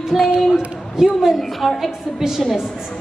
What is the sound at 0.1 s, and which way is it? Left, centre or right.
Speech, centre.